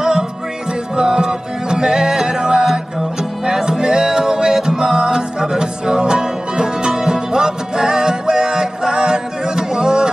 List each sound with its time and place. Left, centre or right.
0.9 s music: centre